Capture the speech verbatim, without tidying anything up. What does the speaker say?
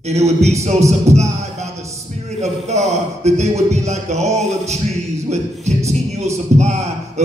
And it would be so supplied by the Spirit of God that they would be like the olive trees with continual supply of